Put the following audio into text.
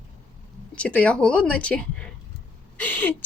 Чи то я голодна, чи.